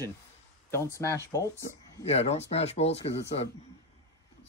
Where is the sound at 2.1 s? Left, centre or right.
Left.